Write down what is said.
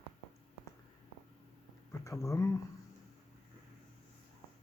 Bakalım.